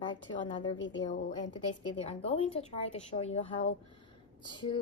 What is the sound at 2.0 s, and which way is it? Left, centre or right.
A woman's voice, centre.